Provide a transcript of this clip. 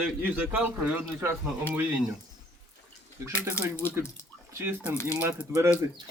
І закалка, і одночасно омовіння. Якщо ти хочеш бути чистим і мати тверезий.